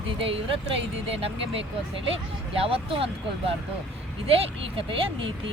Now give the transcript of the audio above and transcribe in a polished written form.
ಇದಿದೆ, ಇವ್ರ ಹತ್ರ ಇದಿದೆ, ನಮಗೆ ಬೇಕು ಅಂತೇಳಿ ಯಾವತ್ತೂ ಅಂದ್ಕೊಳ್ಬಾರ್ದು. ಇದೇ ಈ ಕಥೆಯ ನೀತಿ.